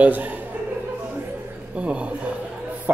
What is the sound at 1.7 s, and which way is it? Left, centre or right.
Speech, centre.